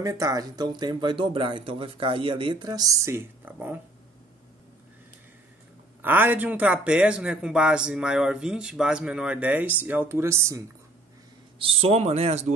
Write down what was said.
Metade, então o tempo vai dobrar. Então vai ficar aí a letra C, tá bom? A área de um trapézio, né, com base maior 20, base menor 10 e altura 5. Soma, né, as duas.